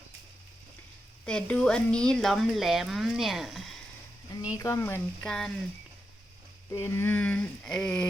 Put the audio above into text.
แต่ดูอันนี้หลอมแหลมเนี่ย อันนี้ก็เหมือนกัน เป็น